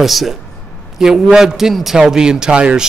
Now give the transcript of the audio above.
It didn't tell the entire